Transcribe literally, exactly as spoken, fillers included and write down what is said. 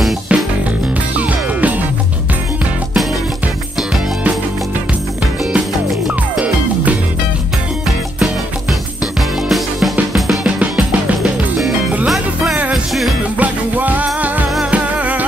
The lights were flashing in black and white.